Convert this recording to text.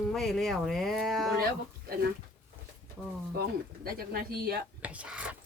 ไม่แล้วแล้ว บ่แล้วบ่อันนะ โอ้ กล้องได้จากนาทีอะ